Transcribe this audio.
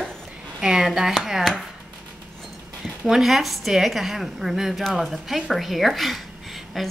And I have 1/2 stick. I haven't removed all of the paper here. There's